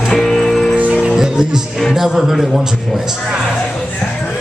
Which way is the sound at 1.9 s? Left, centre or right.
Centre.